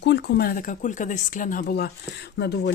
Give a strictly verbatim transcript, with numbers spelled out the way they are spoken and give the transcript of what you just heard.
Кулька у мене така кулька десь скляна була, вона доволі.